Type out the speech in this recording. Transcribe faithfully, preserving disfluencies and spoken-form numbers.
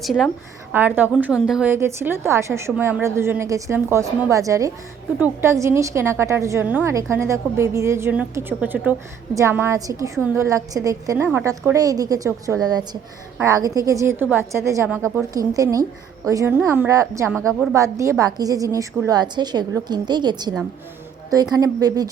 ছিলাম আর তখন সন্ধ্যা হয়ে গেছিলো। তো আসার সময় আমরা দুজনে গেছিলাম কসমো বাজারে তো টুকটাক জিনিস কেনাকাটার জন্য। আর এখানে দেখো বেবিদের জন্য কি ছোটো ছোটো জামা আছে, কি সুন্দর লাগছে দেখতে না? হঠাৎ করে এইদিকে চোখ চলে গেছে। আর আগে থেকে যেহেতু বাচ্চাদের জামা কাপড় কিনতে নেই, ওই জন্য আমরা জামা কাপড় বাদ দিয়ে বাকি যে জিনিসগুলো আছে সেগুলো কিনতেই গেছিলাম। তো এখানে বেবির।